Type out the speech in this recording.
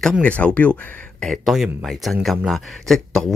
金嘅手錶，當然唔係真金啦，即係鍍。